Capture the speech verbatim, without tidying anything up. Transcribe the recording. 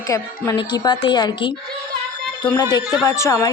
মানে কৃপাতেই আর কি। তোমরা দেখতে পাচ্ছ আমার।